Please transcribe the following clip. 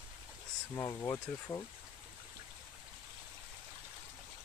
Small waterfall.